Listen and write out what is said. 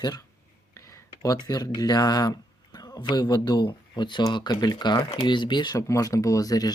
Отвір для виводу оцього кабелька USB, щоб можна було заряджати.